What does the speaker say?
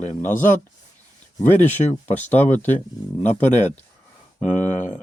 Назад, вирішив поставити наперед.